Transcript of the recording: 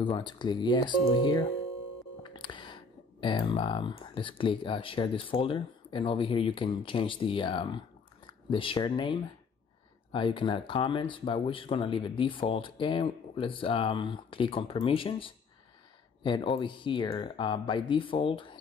We're going to click yes over here, and let's click share this folder. And over here you can change the shared name. You can add comments, but we're just going to leave it default. And let's click on permissions. And over here, by default,